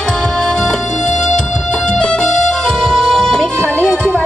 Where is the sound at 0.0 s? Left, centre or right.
Centre.